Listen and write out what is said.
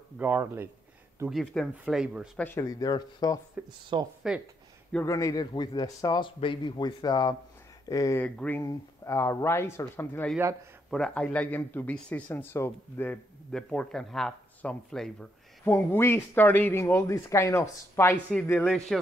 garlic to give them flavor, especially they're so, so thick. You're gonna eat it with the sauce, maybe with green rice or something like that, but I like them to be seasoned so the pork can have some flavor. When we start eating all this kind of spicy, delicious